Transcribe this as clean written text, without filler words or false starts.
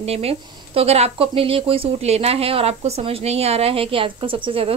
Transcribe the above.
में। तो अगर आपको अपने लिए कोई सूट लेना है और आपको समझ नहीं आ रहा है कि आजकल सबसे ज़्यादा